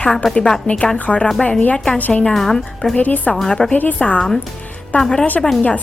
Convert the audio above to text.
ทางปฏิบัติในการขอรับใบอนุญาตการใช้น้ำประเภทที่ 2 และประเภทที่ 3 ตามพระราชบัญญัติ